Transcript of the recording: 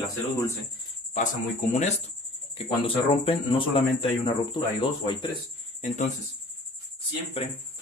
Acero dulce pasa muy común esto, que cuando se rompen no solamente hay una ruptura, hay dos o hay tres. Entonces, siempre